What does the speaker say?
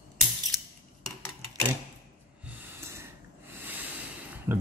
Okay.